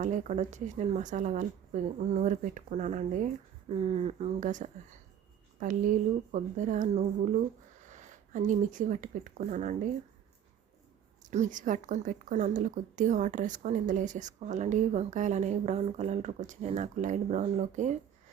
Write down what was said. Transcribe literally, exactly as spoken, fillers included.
ఇక్కడ వచ్చేసి నేను మసాలా కలుపు నూరి పెట్టుకున్నానండి. గస పల్లీలు, కొబ్బరి, నువ్వులు అన్నీ మిక్సీ పట్టి పెట్టుకున్నానండి. మిక్సీ పట్టుకొని పెట్టుకొని అందులో కొద్దిగా వాటర్ వేసుకొని ఇందులో వేసేసుకోవాలండి. వంకాయలు అనేవి బ్రౌన్ కలర్లోకి వచ్చినాయి నాకు, లైట్ బ్రౌన్లోకి.